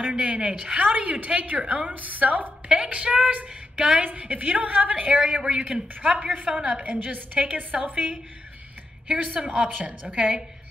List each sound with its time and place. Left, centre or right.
0.2 s a woman's voice: right
0.8 s a woman's voice: right
5.4 s a woman's voice: right